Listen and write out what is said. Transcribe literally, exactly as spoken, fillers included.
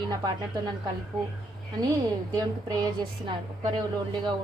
నా పార్ట్నర్తో నన్ను కలుపు అని దేవునికి ప్రేయర్ చేస్తున్నారు. ఒక్కరే లోన్లీగా.